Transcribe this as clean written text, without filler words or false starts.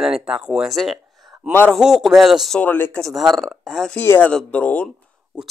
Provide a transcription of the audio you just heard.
نطاق واسع، مرهوق بهذا الصورة اللي كتظهرها في هذا الدرون.